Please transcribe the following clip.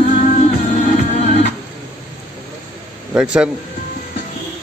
Right sir.